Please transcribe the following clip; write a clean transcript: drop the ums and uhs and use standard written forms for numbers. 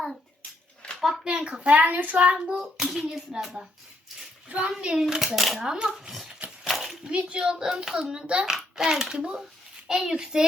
Patlayan kafa. Yani şu an bu ikinci sırada. Şu an birinci sırada ama videonun sonunda belki bu en yükseğe.